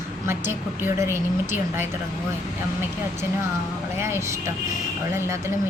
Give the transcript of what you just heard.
മറ്റേ കുട്ടിയോടൊരു എനിമിറ്റി ഉണ്ടായി തുടങ്ങുമോ, എന്റെ അമ്മയ്ക്കും അച്ഛനും അവളെയാണ് ഇഷ്ടം, അവളെല്ലാത്തിലും.